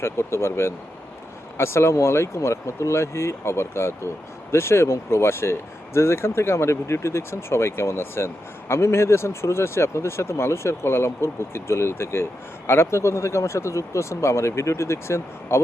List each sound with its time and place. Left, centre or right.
0.0 s speech: left